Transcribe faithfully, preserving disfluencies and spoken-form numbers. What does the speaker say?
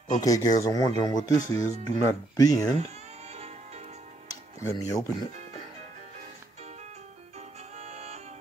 Okay, guys, I'm wondering what this is. Do not bend. Let me open it.